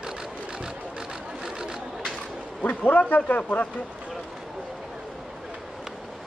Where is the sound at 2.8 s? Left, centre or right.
Left.